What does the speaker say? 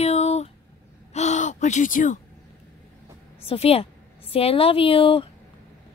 You. What'd you do? Sophia, say I love you.